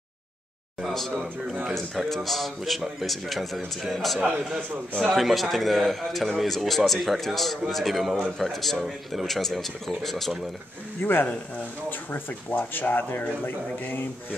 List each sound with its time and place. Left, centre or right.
0.7 s a man's voice: centre
11.0 s speech: left